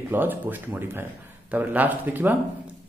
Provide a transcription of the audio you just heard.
Clause post modifier. ତାପରେ last ଦେଖିବା।